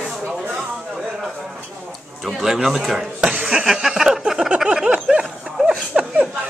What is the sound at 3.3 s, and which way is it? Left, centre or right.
Speech, right.